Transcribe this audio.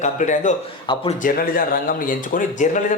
Complete అయిందో అప్పుడు journalism రంగంని ఎంచుకొని జర్నలిజం.